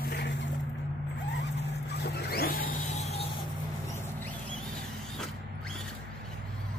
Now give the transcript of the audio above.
(no speech)